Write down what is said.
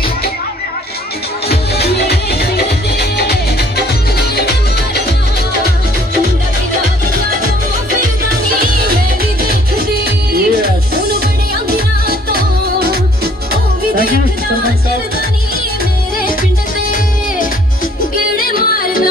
Yes. Thank you, Sarpanch Sahib.